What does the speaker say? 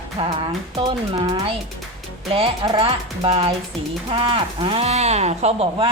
ถางต้นไม้ และระบายสีภาพ เขาบอกว่า